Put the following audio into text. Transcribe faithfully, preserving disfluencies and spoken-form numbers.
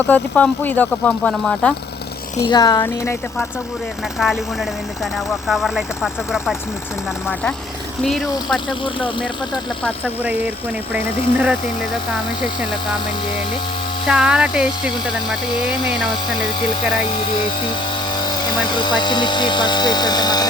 ఒకటి పంపు, ఇదొక పంపు అనమాట. ఇక నేనైతే పచ్చగూర ఏరిన, ఖాళీగా ఉండడం ఎందుకని ఒక కవర్లో అయితే పచ్చగూర పచ్చిమిర్చి ఉందన్నమాట. మీరు పచ్చగూరలో మిరపతోటలో పచ్చగూర ఏరుకొని ఎప్పుడైనా తిన్నారో తినలేదో కామెంట్ సెక్షన్లో కామెంట్ చేయండి. చాలా టేస్టీగా ఉంటుంది అనమాట. ఏమైనా అవసరం లేదు, జీలకర్ర ఇది వేసి ఏమంటారు పచ్చిమిర్చి పసుపు వేసి ఉంటే మాత్రం.